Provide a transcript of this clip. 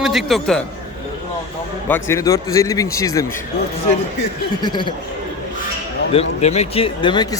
Mi TikTok'ta? Bak seni 450 bin kişi izlemiş. 450. Demek ki.